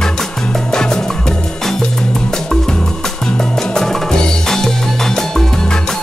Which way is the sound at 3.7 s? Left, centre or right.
Centre.